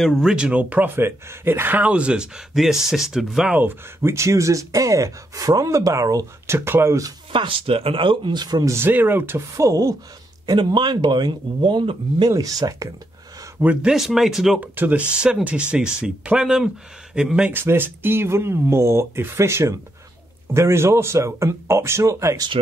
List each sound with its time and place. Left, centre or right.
0.0 s speech: centre
0.3 s speech: centre
3.5 s speech: right
6.5 s speech: right
7.3 s speech: right
8.6 s speech: right
9.6 s speech: right
10.4 s speech: right
12.3 s speech: right
13.8 s speech: centre
14.6 s speech: right
17.5 s speech: right